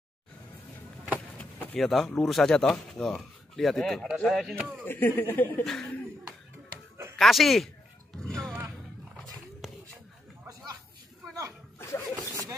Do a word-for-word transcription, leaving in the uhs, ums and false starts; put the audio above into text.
Iya toh, lurus aja toh. Oh, lihat itu. Eh, ada saya sini. Kasih.